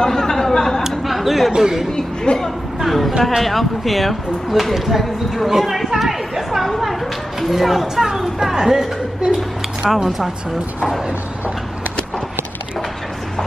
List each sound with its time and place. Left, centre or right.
0.0 s chatter: centre
1.0 s a sound: centre
1.6 s speech: centre
2.3 s speech: left
2.9 s speech: centre
6.6 s a sound: centre
7.3 s speech: centre
8.6 s a sound: centre
10.0 s speech: centre